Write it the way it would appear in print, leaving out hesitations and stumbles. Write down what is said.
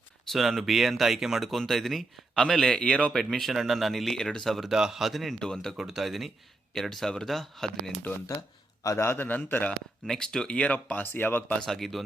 So ನಾನು BA ಅಂತ ಆಯ್ಕೆ ಮಾಡ್ಕೊತಾ ಇದ್ದೀನಿ. ಆಮೇಲೆ ಇಯರ್ ಆಫ್ ಅಡ್ಮಿಷನನ್ನು ನಾನಿಲ್ಲಿ 2018 ಅಂತ ಕೊಡ್ತಾ ಇದ್ದೀನಿ, 2018 ಅಂತ. ಅದಾದ ನಂತರ next year of pass, ಯಾವಾಗ ಪಾಸ್ ಆಗಿದ್ದು.